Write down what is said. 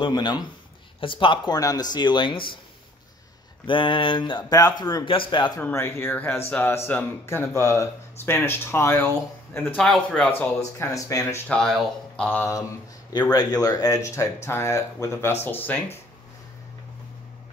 Aluminum. Has popcorn on the ceilings. Then bathroom, guest bathroom right here has some kind of a Spanish tile, and the tile throughout's all this kind of Spanish tile, irregular edge type tile with a vessel sink.